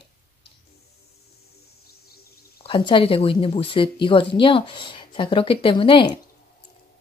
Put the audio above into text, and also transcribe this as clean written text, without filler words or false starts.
관찰이 되고 있는 모습이거든요. 자, 그렇기 때문에.